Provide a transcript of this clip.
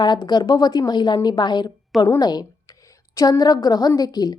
काळात गर्भवती महिलांनी बाहेर पडू नये. चंद्रग्रहण देखील.